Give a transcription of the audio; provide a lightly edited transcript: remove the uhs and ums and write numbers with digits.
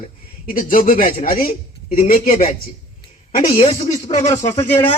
ఇది జబ్బు బ్యాచ్, ఇది మెక్కే బ్యాచ్. అంటే యేసుక్రీస్తు ప్రభు స్వస్థ చేయడా?